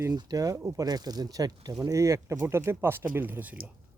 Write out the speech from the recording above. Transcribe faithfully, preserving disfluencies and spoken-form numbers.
তিনটা, উপরে একটা দেন চারটা, মানে এই একটা বোটাতে পাঁচটা বেল ধরেছিল।